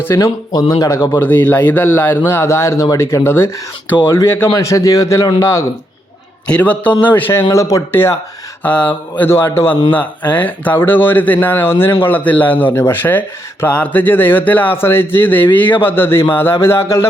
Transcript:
നും ഒന്നും കടക്കപ്പുറത്തിയില്ല. ഇതല്ലായിരുന്നു അതായിരുന്നു പഠിക്കേണ്ടത്. തോൽവിയൊക്കെ മനുഷ്യ ജീവിതത്തിൽ ഉണ്ടാകും. 21 വിഷയങ്ങൾ പൊട്ടിയ ഇതുമായിട്ട് വന്ന തവിട് കോരി തിന്നാൻ ഒന്നിനും കൊള്ളത്തില്ല എന്ന് പറഞ്ഞു. പക്ഷേ പ്രാർത്ഥിച്ച് ദൈവത്തിൽ ആശ്രയിച്ച് ദൈവീക പദ്ധതി മാതാപിതാക്കളുടെ.